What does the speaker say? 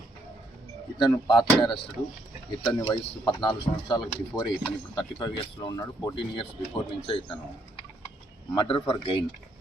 ఇతను పాత నేరస్తుడు. ఇతని వయసు 14 సంవత్సరాలకు బిఫోరే, ఇతను ఇప్పుడు 35 ఇయర్స్లో ఉన్నాడు. 14 ఇయర్స్ బిఫోర్ నుంచే ఇతను murder for gain.